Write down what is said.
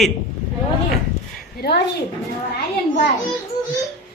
Rohit, Rohit, Aryanbhai.